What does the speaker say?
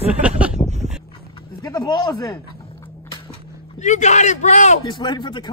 Just get the balls in. You got it, bro! He's waiting for the.